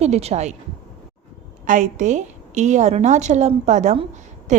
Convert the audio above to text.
పిలిచాయి. అయితే ఈ అరుణాచలం పదం.